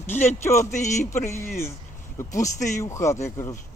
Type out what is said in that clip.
Для чого ти її привіз? Пусти її в хату. Я кажу,